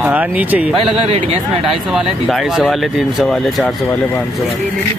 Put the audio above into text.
हाँ नीचे ही भाई लगा रेट है इसमें 250 वाले, 250 वाले, 300 वाले, 400 वाले, 500 वाले।